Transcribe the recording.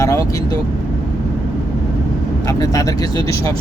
তারাও কিন্তু আপনি তাদেরকে যদি সব।